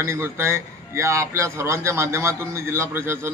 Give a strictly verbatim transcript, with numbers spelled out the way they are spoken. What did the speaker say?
गोष्ट आहे. या आपल्या सर्वांच्या माध्यमातून मी जिल्हा प्रशासन.